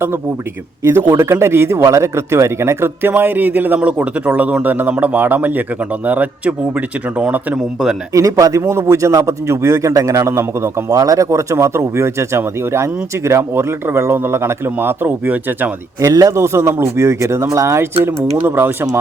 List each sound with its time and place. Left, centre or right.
1.1 s speech: right; by 7.6 s centre
8.1 s speech: right
10.8 s speech: right
16.0 s speech: right